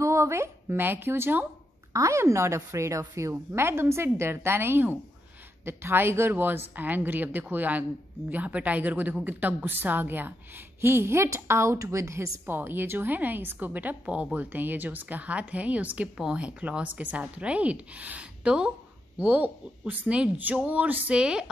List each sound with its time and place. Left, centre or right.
0.0 s a woman's voice: right
2.0 s a woman's voice: right
3.5 s a woman's voice: right
12.5 s a woman's voice: right; by 21.5 s centre